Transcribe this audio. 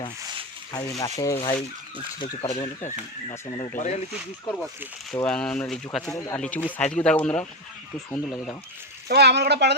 ভাই গাছে ভাই উঠছে লিচু পাড়ার জন্য, ঠিক আছে, গাছের মধ্যে উঠেছে। লিচু জুস করবো আজকে। তো আমরা লিচু খাচ্ছি, আর লিচুগুলির সাইজগুলো দেখো বন্ধুরা, একটু সুন্দর লাগে দেখো। আমার কটা।